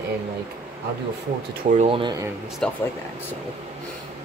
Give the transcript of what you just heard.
And like I'll do a full tutorial on it and stuff like that. So.